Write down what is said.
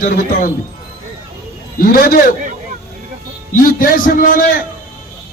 జరుగుతూ ఉంది. ఈరోజు ఈ దేశంలోనే.